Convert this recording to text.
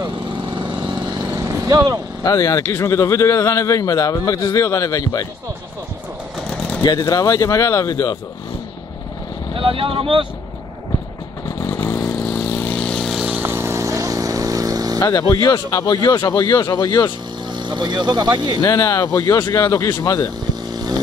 Διάδρομο. Άντε, για να κλείσουμε και το βίντεο, γιατί θα ανεβαίνει μετά. Μέχρι τις 2 θα ανεβαίνει πάλι. Σωστό. Γιατί τραβάει και μεγάλα βίντεο αυτό. Έλα, διάδρομος. Άντε, απογειώσ', απογειώσ', απογειώσ', απογειώσ'. Απογειωθώ καπάκι. Ναι, απογειώσου για να το κλείσουμε, άντε.